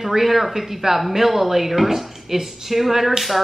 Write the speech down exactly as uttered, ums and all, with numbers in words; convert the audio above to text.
three hundred fifty-five milliliters is two hundred